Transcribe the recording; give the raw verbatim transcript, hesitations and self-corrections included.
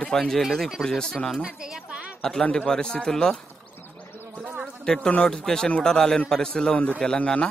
పని చేయలేదు, ఇప్పుడు చేస్తున్నాను. అట్లాంటి పరిస్థితుల్లో టెట్ నోటిఫికేషన్ కూడా రాలేని పరిస్థితుల్లో ఉంది తెలంగాణ.